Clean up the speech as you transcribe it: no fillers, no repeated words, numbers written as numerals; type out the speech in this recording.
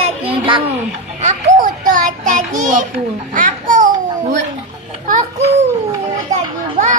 Aku tadi. Aku. Aku tadi bang.